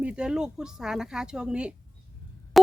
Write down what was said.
มีแต่ลูกพุทรานะคะช่วงนี้